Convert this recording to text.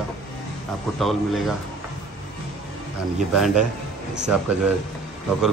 आपको टॉवल मिलेगा एंड ये बैंड है, इससे आपका जो है लॉकर।